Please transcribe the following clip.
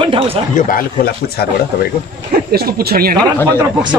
कुन ठाउँ छ? यो भालु खोला पुच्छरबाट तपाईँको। यसको पुच्छर यहाँ। धरान 15 पुग्छ।